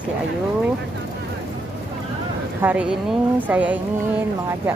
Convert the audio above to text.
Ayu. Hari ini saya ingin mengajak